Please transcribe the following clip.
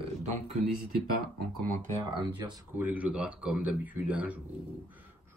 Donc n'hésitez pas en commentaire à me dire ce que vous voulez que je gratte comme d'habitude, hein, je vous